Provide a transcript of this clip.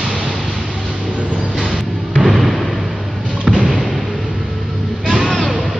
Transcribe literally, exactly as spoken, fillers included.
Go!